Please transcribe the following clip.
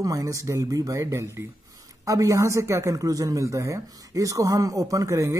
Minus del B by del T. अब यहां से क्या कंक्लूजन मिलता है, इसको हम ओपन करेंगे।